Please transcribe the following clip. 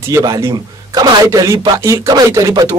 Balimu kama haitalipa.